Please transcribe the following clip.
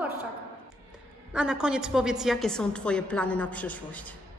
Korczak. A na koniec powiedz, jakie są Twoje plany na przyszłość?